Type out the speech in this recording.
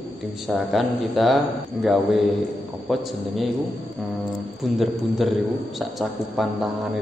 Diusahakan kita nggawe apa jenenge iku, bunder-bunder iku sak cakupan tangane.